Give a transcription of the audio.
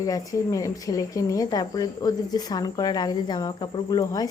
গেছে ছেলেকে নিয়ে। তারপরে ওদের যে স্নান করার আগে যে জামা কাপড়গুলো হয়।